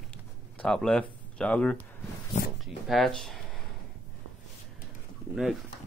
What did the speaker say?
Top left jogger, OG patch, neck.